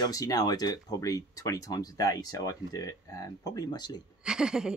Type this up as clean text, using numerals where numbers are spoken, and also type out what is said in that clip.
Obviously now I do it probably 20 times a day, so I can do it probably in my sleep.